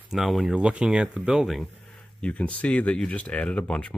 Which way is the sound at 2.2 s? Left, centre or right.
Centre.